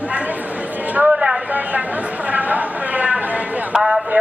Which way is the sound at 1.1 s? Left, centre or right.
Centre.